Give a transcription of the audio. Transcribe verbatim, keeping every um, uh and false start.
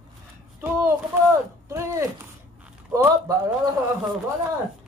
Two, come on. Three. Up, balance. Balance.